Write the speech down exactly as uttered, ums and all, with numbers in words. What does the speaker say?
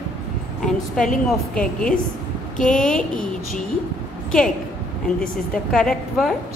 And spelling of keg is K E G, keg. And this is the correct word.